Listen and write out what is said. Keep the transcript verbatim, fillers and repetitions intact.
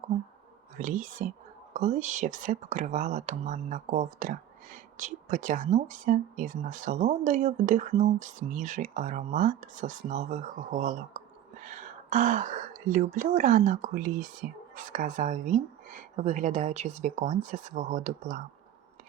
В лісі, коли ще все покривала туманна ковдра, Чіп потягнувся і з насолодою вдихнув свіжий аромат соснових голок. "Ах, люблю ранок у лісі", – сказав він, виглядаючи з віконця свого дупла.